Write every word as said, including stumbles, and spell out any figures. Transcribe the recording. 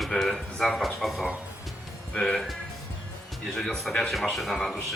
Żeby zadbać o to, by jeżeli odstawiacie maszynę na dłuższy